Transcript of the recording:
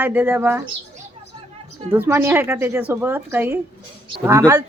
नाही दिल्या बा. दुश्मनी आहे का त्याच्यासोबत काही? आम्हाला.